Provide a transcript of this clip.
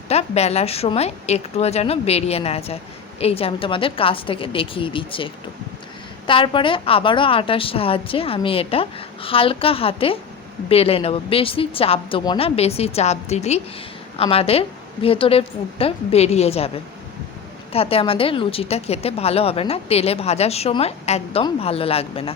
বেলার সময় একটুও যেন বেরিয়ে না যায়। এই যে আমি তোমাদের কাছ থেকে দেখিয়ে দিচ্ছি একটু। তারপরে আবারও আটার সাহায্যে আমি এটা হালকা হাতে বেলে নেব, বেশি চাপ দেবো না, বেশি চাপ দিলেই আমাদের ভেতরে পুরটা বেরিয়ে যাবে, তাতে আমাদের লুচিটা খেতে ভালো হবে না, তেলে ভাজার সময় একদম ভালো লাগবে না।